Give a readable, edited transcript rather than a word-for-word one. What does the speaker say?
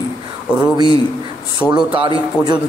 রবি 16 তারিখ পর্যন্ত।